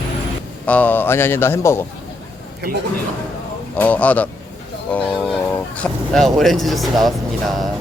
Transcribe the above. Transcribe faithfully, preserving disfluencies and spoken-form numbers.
아, 아니 아니 나 햄버거. 햄버거. 어, 아, 나, 어, 카... 자, 오렌지 주스 나왔습니다.